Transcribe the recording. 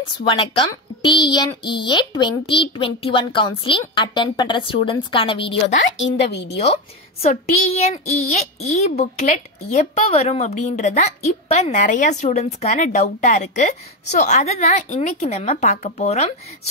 வணக்கம். TNEA 2021 counselling attend பண்ணுற ஸ்டூடெண்ட்ஸ்க்கான video தான் இந்த video. So TNEA இ புக்லெட் எப்போ வரும் அப்படின்றதான் இப்போ நிறையா ஸ்டூடெண்ட்ஸ்க்கான டவுட்டாக இருக்குது. ஸோ அதை தான் இன்னைக்கு நம்ம பார்க்க போகிறோம்.